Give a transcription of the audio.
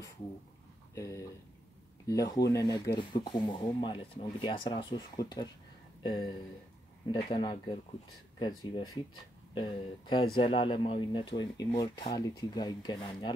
ለሆነ ነገር ብቁ መሆን ማለት ነው። እንግዲህ 13 ቁጥር እንደተናገርኩት ከዚህ በፊት ከዘላለማዊነት ወይም immortality ጋር ይገናኛል።